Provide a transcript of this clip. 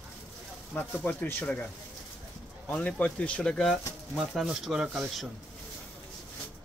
মাত্র 3500 টাকা, অনলি 3500 টাকা, মাথা নষ্ট করা কালেকশন।